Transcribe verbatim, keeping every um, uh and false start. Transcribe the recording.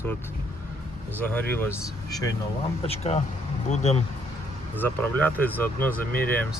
Тут загорілась щойно лампочка. Будемо заправлятись, заодно заміряємо.